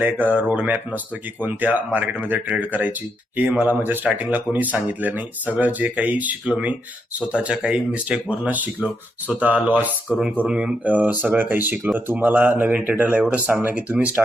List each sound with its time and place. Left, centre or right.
0.0 s speech: right